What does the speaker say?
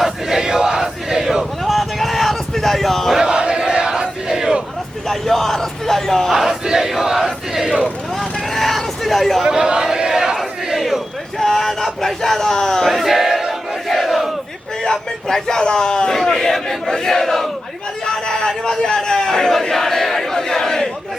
കൊലപാതകളെ arrest ചെയ്യോ, arrest ചെയ്യോ, arrest ചെയ്യോ, അറസ്റ്റ് ചെയ്യോ, കൊലപാതകളെ അറസ്റ്റ് ചെയ്യോ. പ്രതിഷേധം, പ്രതിഷേധം, സിപിഎമ്മിൻ പ്രതിഷേധം. അഴിമതിയാണ്, അഴിമതിയാണ്. കോൺഗ്രസ്.